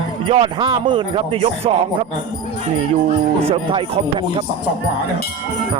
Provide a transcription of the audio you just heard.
ยอด50,000ครับนี่ยก2ครับ นี่อยู่เสริมไทยคอมแพคครับ สับศอกขวาเนี่ย